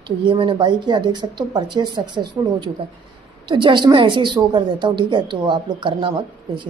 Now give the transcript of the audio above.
तो ये मैंने बाई किया, देख सकते हो परचेज सक्सेसफुल हो चुका है। तो जस्ट मैं ऐसे ही शो कर देता हूँ, ठीक है। तो आप लोग करना मत।